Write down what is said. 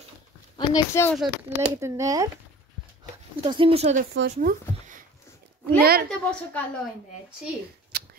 Αν δεν ξέχασα ότι λέγεται Nerf. Μου το θύμισε ο αδερφός μου. Βλέπετε πόσο καλό είναι, έτσι.